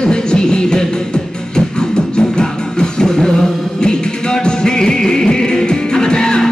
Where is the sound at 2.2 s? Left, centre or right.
Left.